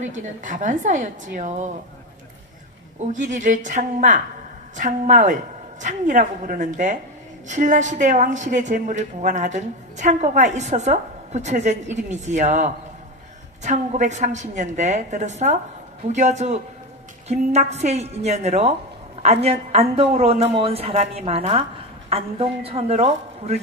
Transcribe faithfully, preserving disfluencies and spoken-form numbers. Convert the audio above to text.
기는 다반사였지요. 우기리를 창마, 창마을, 창리라고 부르는데 신라시대 왕실의 재물을 보관하던 창고가 있어서 붙여진 이름이지요. 천구백삼십 년대 들어서 부교주 김낙세의 인연으로 안동으로 넘어온 사람이 많아 안동촌으로 부르기.